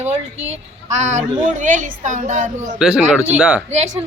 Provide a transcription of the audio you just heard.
వాళ్ళకి 3000 ఇస్తా ఉన్నారు. రేషన్ కార్డు వచ్చిందా? రేషన్.